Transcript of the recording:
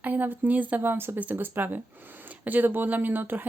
A ja nawet nie zdawałam sobie z tego sprawy. Wiecie, to było dla mnie no trochę.